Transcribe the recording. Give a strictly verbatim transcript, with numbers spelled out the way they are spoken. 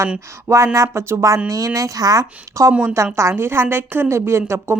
ว่าณปัจจุบันนี้นะคะ ข้อมูลต่างๆที่ท่านได้ขึ้นทะเบียนกับกรม